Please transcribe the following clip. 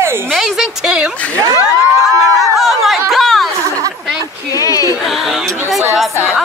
Amazing team. Oh my gosh. Thank you. You look so happy.